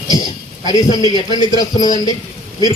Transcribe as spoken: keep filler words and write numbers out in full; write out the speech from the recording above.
కనీసం మీకు ఎట్లా నిద్ర వస్తున్నదండి? మీరు?